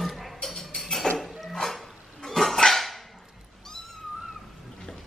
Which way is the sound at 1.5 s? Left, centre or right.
Centre.